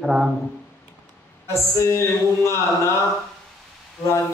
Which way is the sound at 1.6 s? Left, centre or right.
Left.